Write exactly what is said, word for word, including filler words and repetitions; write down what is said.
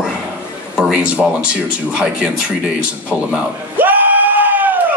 Marines volunteered to hike in three days and pull him out.